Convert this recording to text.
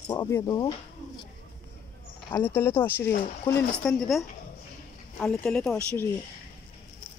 وأبيض اهو على 23 ريال. كل ال stand ده على 23 ريال.